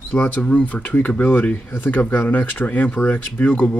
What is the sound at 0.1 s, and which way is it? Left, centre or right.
Speech, left.